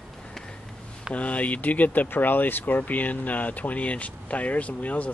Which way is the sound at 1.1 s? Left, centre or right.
Left.